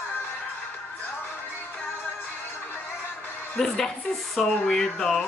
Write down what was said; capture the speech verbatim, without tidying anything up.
This dance is so weird though.